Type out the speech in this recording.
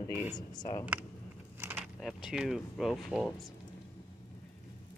These, so I have two row fulls.